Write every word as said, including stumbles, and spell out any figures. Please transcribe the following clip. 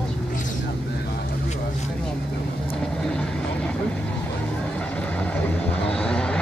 (no speech)